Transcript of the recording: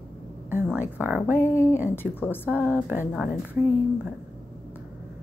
And like far away and too close up and not in frame, but.